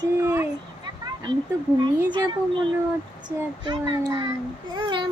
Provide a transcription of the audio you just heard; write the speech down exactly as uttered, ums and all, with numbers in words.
আমি তো ঘুমিয়ে যাব মনে হচ্ছে, এত আরাম।